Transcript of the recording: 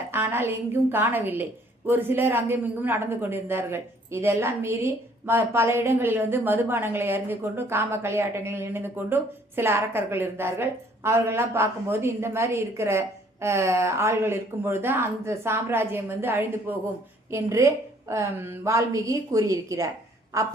ஆனால் எங்கும் காணவில்லை. ஒரு சிலர் அங்கும் இங்கும் நடந்து கொண்டிருந்தார்கள். இதெல்லாம் மீறி பல இடங்களில் வந்து மதுபானங்களை அருந்தி கொண்டும் காம களியாட்டங்களில் இணைந்து கொண்டும் சில அரக்கர்கள் இருந்தார்கள். அவர்களெல்லாம் பார்க்கும்போது இந்த மாதிரி இருக்கிற ஆள்கள் இருக்கும்பொழுது தான் அந்த சாம்ராஜ்யம் வந்து அழிந்து போகும் என்று வால்மீகி கூறியிருக்கிறார்.